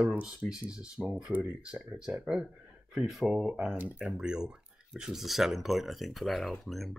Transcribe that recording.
Several species of small furry, etc., etc. Free Fall and Embryo, which was the selling point, I think, for that album,